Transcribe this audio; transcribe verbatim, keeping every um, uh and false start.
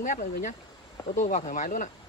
Mét mọi người nhé. Ô tô vào thoải mái luôn ạ.